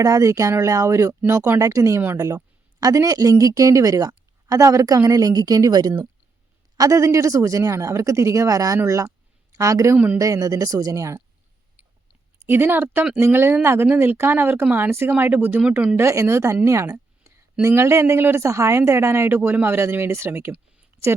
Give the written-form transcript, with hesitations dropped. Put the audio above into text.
ഇടപെടാതിരിക്കാനുള്ള ആ ഒരു no contact നിയമമുണ്ടല്ലോ, അതിനെ ലംഘിക്കേണ്ടി വരിക, അത് അവർക്ക് അങ്ങനെ ലംഘിക്കേണ്ടി വരുന്നു. അതതിൻ്റെ ഒരു സൂചനയാണ്. അവർക്ക് തിരികെ വരാനുള്ള ആഗ്രഹമുണ്ട് എന്നതിൻ്റെ സൂചനയാണ്. ഇതിനർത്ഥം നിങ്ങളിൽ നിന്ന് അകന്നു നിൽക്കാൻ അവർക്ക് മാനസികമായിട്ട് ബുദ്ധിമുട്ടുണ്ട് എന്നത് തന്നെയാണ്. നിങ്ങളുടെ എന്തെങ്കിലും ഒരു സഹായം തേടാനായിട്ട് പോലും അവരതിനുവേണ്ടി ശ്രമിക്കും.